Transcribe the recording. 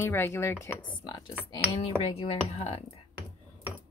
Regular kiss, not just any regular hug.